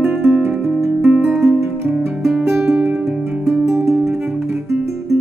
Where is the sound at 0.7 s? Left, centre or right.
Centre.